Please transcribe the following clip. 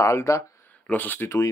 Alda lo sostituì.